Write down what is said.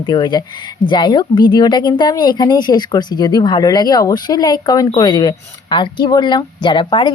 হয়ে যায়। যাই হোক, ভিডিওটা কিন্তু আমি এখানেই শেষ করছি। যদি ভালো লাগে অবশ্যই লাইক কমেন্ট করে দেবে। আর কি বললাম, যারা পারবে।